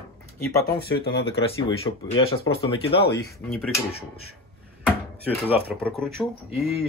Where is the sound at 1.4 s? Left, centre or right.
Centre.